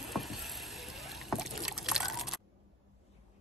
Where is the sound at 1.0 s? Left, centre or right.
Centre.